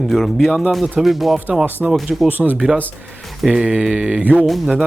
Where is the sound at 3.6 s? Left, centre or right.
Centre.